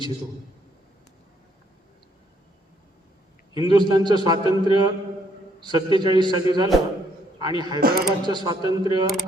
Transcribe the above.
इच्छितो. हिंदुस्थानचं स्वातंत्र्य 47 साली झालं आणि हैदराबादचं स्वातंत्र्य.